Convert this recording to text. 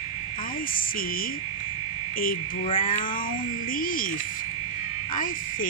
I see a brown leaf. I think.